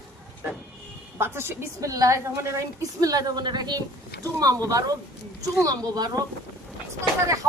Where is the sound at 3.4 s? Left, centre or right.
Right.